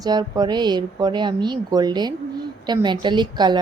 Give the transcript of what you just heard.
যাওয়ার পরে এরপরে আমি গোল্ডেন একটা মেটালিক কালার।